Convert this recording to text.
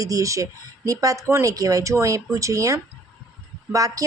લીધી હશે. નિપાત કોને કહેવાય? જો અહીં પૂછે અહીંયા વાક્ય.